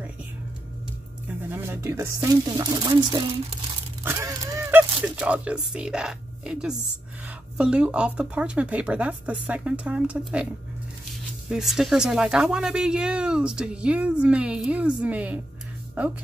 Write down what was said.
And then I'm gonna do the same thing on Wednesday. Did y'all just see that? It just flew off the parchment paper. That's the second time today. These stickers are like, I want to be used. Use me, use me. Okay.